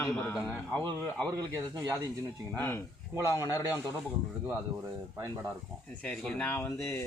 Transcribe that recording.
இருக்காங்க. அவர்களுக்கு ஏதாச்சும் வியாதி இருந்துச்சுன்னு வச்சிங்கன்னா உங்களை அவங்க நேரடியாக தொடர்பு கொள்றதுக்கு அது ஒரு பயன்பாடாக இருக்கும். சரிங்க. நான் வந்து